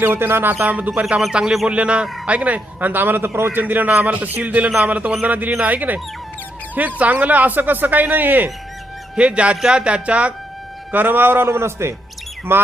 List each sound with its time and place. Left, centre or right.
0.0 s a man's voice: right
0.6 s a man's voice: right
1.2 s a man's voice: centre; by 8.4 s right
9.1 s a man's voice: centre
10.9 s a man's voice: right
11.4 s a man's voice: right